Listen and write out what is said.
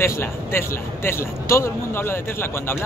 Tesla, Tesla, Tesla. Todo el mundo habla de Tesla. Cuando hablaba